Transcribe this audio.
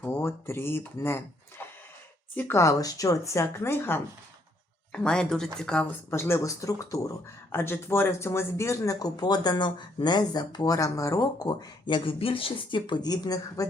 Потрібне. Цікаво, що ця книга має дуже цікаву важливу структуру, адже твори в цьому збірнику подано не за порами року, як в більшості подібних видань.